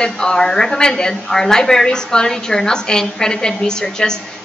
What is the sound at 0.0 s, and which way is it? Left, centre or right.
Speech, centre.